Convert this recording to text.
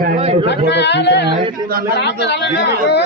Angle से photo खींच रहे हैं।